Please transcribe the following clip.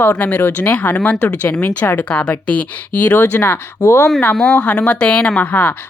పౌర్ణమి రోజునే హనుమంతుడు జన్మించాడు కాబట్టి ఈ రోజున ఓం నమో హనుమతే నమః,